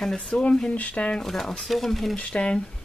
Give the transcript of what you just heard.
Kann es so rum hinstellen oder auch so rum hinstellen.